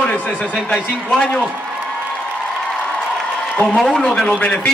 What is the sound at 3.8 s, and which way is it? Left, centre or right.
Speech, centre.